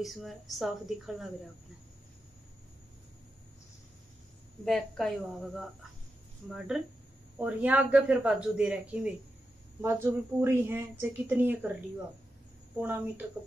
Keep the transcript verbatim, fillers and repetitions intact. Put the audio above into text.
इसमें साफ दिखने लग रहा है अपने। बैक का ही आवेगा बॉर्डर। और यहाँ आगे फिर बाजू दे रखी वे, बाजू भी पूरी है, चाहे कितनी है कर लियो आप, पौना मीटर।